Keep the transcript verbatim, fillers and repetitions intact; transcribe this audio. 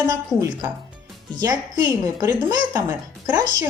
Кулька. Якими предметами краще